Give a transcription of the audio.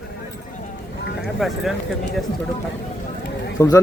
काय बसल्यानं कमी जास्त थोडंफार. तुमचा.